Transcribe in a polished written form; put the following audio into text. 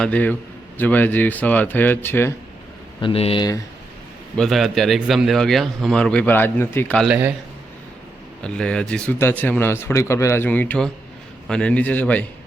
મહાદેવ. જો ભાઈ, હજી સવાર થયો જ છે અને બધા અત્યારે એક્ઝામ દેવા ગયા. અમારું પેપર આજ નથી, કાલે હે, એટલે હજી સૂતા છે. હમણાં થોડીક વાર પહેલાં જ હું ઊઠ્યો અને નીચે છે ભાઈ.